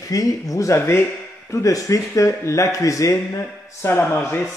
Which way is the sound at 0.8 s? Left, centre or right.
Left.